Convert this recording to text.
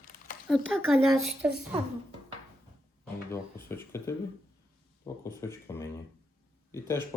Ну так, але що все. І два кусочки тобі, два кусочки мені. І теж.